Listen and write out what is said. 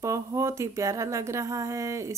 बहुत ही प्यारा लग रहा है।